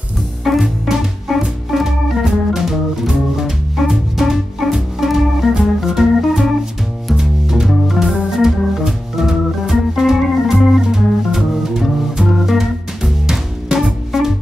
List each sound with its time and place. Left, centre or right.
0.4 s music: centre
1.3 s organ: centre
3.8 s music: centre
4.2 s organ: centre
7.2 s music: centre
7.6 s organ: centre
10.9 s music: centre